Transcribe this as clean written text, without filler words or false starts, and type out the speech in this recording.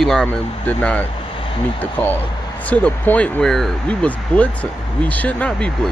Lineman did not meet the call to the point where we was blitzing. We should not be blitzing.